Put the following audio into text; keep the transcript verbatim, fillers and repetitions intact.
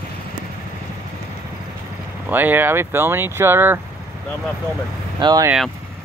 Wait here, are we filming each other? No, I'm not filming. Oh, I am.